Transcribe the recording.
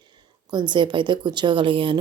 కొంతసేపు అయితే కూర్చోగలిగాను.